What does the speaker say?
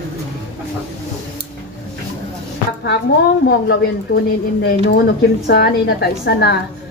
Phak mawngmawng lou in tuni'n inn neinu Nu Kimchan in a taisan a.